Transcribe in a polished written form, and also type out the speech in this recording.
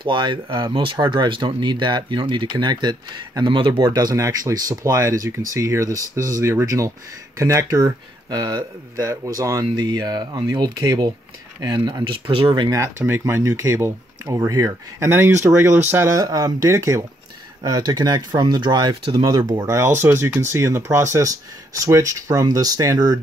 Most hard drives don't need that. You don't need to connect it, and the motherboard doesn't actually supply it. As you can see here, this is the original connector that was on the old cable, and I'm just preserving that to make my new cable over here. And then I used a regular SATA data cable to connect from the drive to the motherboard. I also, as you can see in the process, switched from the standard